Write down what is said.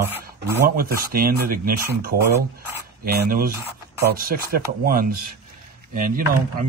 We went with the standard ignition coil, and there was about 6 different ones. And, you know, I